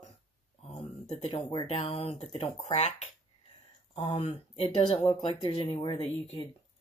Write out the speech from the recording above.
that they don't wear down, that they don't crack. It doesn't look like there's anywhere that you could